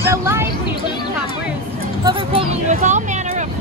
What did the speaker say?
The lively rooftop roost, overflowing with all manner of